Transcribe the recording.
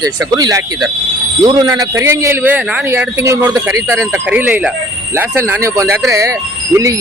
ನಿರ್ದೇಶಕರು ಇಲ್ಲಿ ಹಾಕಿದ್ದಾರೆ. ಇವರು ನನ್ನ ಕರಿಯಂಗೆ ಇಲ್ವೇ? ನಾನು 2 ತಿಂಗಳು ನೋಡಿದ್ರೆ ಕರೀತಾರೆ ಅಂತ ಕರೀಲೇ ಇಲ್ಲ. ಲಾಸ್ಟಲ್ಲಿ ನಾನೇ ಬಂದೆ. ಆದರೆ ಇಲ್ಲಿ.